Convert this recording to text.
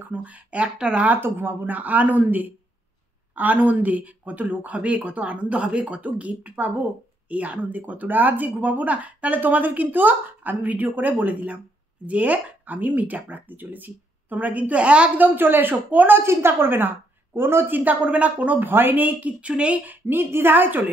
এখনও একটা রাতও ঘুমাবো না আনন্দে আনন্দে, কত লোক হবে, কত আনন্দ হবে, কত গিফট পাবো, এই আনন্দে কত রাত যে ঘুমাবো না। তাহলে তোমাদের কিন্তু আমি ভিডিও করে বলে দিলাম যে আমি মিট আপ রাখতে চলেছি, তোমরা কিন্তু একদম চলে এসো, কোনো চিন্তা করবে না, কোনো চিন্তা করবে না, কোনো ভয় নেই, কিচ্ছু নেই, নির্দ্বিধায় চলে।